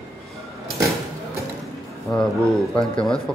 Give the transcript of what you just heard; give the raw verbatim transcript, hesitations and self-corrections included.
Ha, bu bankomat.